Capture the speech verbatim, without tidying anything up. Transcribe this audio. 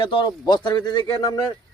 তোর বস্তার ভিতরে দেখেন আপনার।